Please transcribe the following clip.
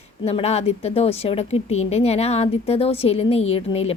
നമ്മുടെ ആദ്യത്തെ ദോശ ഇവിടെ കിട്ടിയിട്ടുണ്ട്. ഞാൻ ആദ്യത്തെ ദോശയിൽ നെയ്യ് ഇടണില്ല.